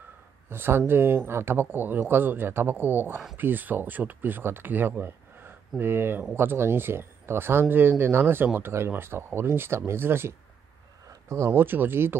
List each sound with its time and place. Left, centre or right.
0.5 s speech: right
11.1 s a sound: right
11.5 s speech: right